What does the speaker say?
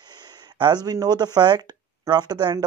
As we know the fact, after the end